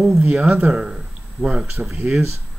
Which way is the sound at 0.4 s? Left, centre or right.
Right.